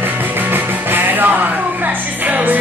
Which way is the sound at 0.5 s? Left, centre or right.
Right.